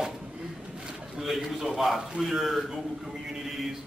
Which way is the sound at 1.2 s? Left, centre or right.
Centre.